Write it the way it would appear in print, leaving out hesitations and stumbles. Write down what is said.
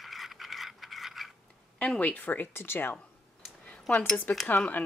And wait for it to gel. Once it's become a